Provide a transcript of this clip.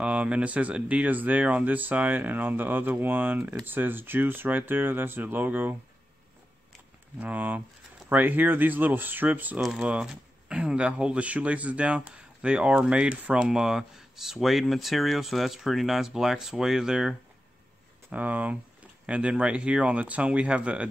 And it says Adidas there on this side, and on the other one it says Juice right there. That's their logo. Right here, these little strips of that hold the shoelaces down, they are made from suede material, so that's pretty nice, black suede there. And then right here on the tongue we have the